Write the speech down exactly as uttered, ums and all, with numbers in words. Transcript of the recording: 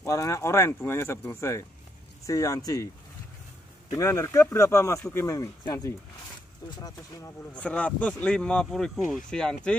Warnanya oranye bunganya sahabat bonsai. Sianci. Dengan harga berapa Mas Tukimin ini Sianci? Itu seratus lima puluh. seratus lima puluh ribu Sianci.